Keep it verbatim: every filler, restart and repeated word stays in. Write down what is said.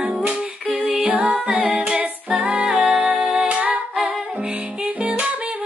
'Cause you're the best part. If you love me.